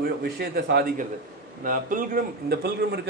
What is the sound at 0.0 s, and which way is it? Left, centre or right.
A man's voice, right.